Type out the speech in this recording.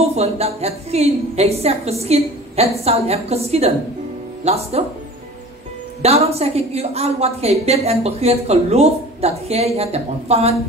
Geloven dat hetgeen hij zegt geschiet, het zal hem geschieden. Laatste. Daarom zeg ik u, al wat gij bidt en begeert, geloof dat gij het hebt ontvangen.